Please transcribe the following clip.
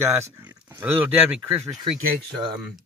Guys, the Little Debbie Christmas tree cakes.